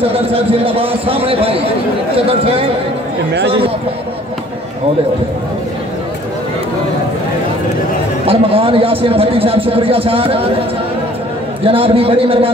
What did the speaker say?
चदर साहब जिंदाबाद। सामने भाई चदर साहब अरमगान यासीन भट्टी साहब शुक्रिया सर, जनाब की बड़ी मेहरबानी।